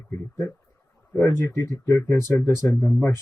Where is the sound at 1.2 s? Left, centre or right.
Left.